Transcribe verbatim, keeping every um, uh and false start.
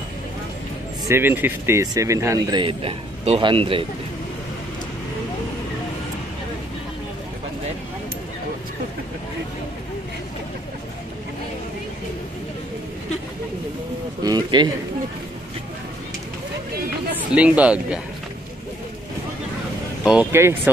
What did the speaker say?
seven fifty, seven hundred, two hundred. Okay. Sling bag. Okay, so